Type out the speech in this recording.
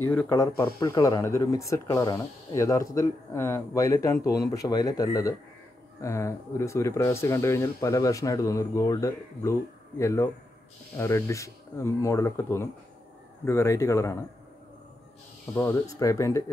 ഈ ഒരു colour purple കളറാണ്. ഇതൊരു മിക്സഡ് കളറാണ്. യഥാർത്ഥത്തിൽ വയലറ്റാണെന്ന് തോന്നും, പക്ഷേ വയലറ്റ് അല്ലത്. ഒരു സൂര്യപ്രകാശം കണ്ടു കഴിഞ്ഞാൽ പല വേർഷനായിട്ട് തോന്നും. ഒരു gold, blue, yellow, reddish മോഡലൊക്കെ തോന്നും. ഒരു വെറൈറ്റി കളറാണ്. അപ്പോൾ അത് സ്പ്രേ പെയിൻറ്റ്.